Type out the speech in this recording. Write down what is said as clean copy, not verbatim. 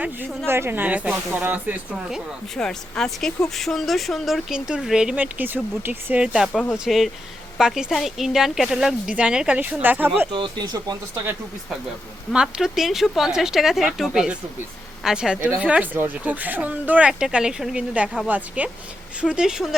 সুন্দর একটা নায়রা কাট করা আছে, স্টোন করা আছে। ভিউয়ার্স, আজকে খুব সুন্দর সুন্দর কিন্তু রেডিমেড কিছু বুটিক্সের, তারপর হচ্ছে পাকিস্তানি ইন্ডিয়ান ক্যাটালগ ডিজাইনের কালেকশন দেখাবো। মাত্র 350 টাকায় টু পিস থাকবে আপু। মাত্র 350 টাকা থেকে two piece. Two piece. আচ্ছা, তো ভিউয়ার্স, খুব সুন্দর একটা কালেকশন কিন্তু দেখাবো আজকে। শুরুতে সুন্দর।